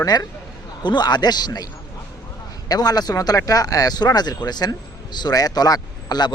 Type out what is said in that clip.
ধরনের কোনো আদেশ নাই। এবং আল্লাহ সুবহানাহু ওয়া তাআলা একটা সূরা নাযিল করেছেন, সূরা তালাক। আল্লাহ।